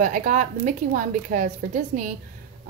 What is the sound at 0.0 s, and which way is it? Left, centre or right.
A woman's voice, right.